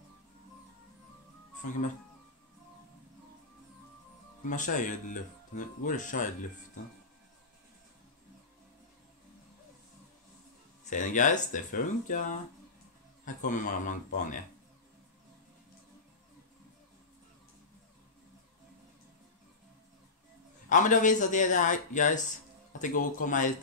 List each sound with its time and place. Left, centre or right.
4.5 s speech: left
10.9 s speech: left
20.6 s speech: left